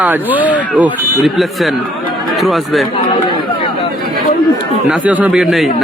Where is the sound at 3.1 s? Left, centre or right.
Centre.